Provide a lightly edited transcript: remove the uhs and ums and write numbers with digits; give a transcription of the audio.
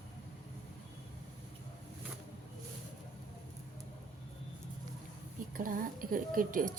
ఇక్కడ.